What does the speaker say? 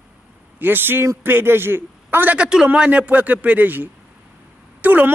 Je suis un PDG. On va dire que tout le monde n'est pas que PDG. Tout le monde.